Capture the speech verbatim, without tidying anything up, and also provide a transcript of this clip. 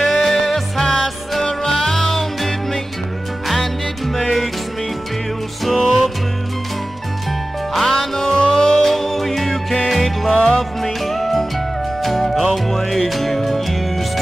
Has surrounded me, and it makes me feel so blue. I know you can't love me the way you used.